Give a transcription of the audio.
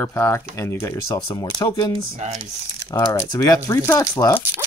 Pack, and you got yourself some more tokens. Nice. All right, so we got 3 packs left.